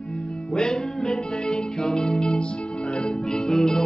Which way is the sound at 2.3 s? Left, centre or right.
Left.